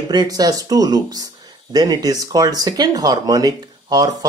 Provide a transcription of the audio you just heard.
Vibrates as two loops. Then it is called second harmonic or first.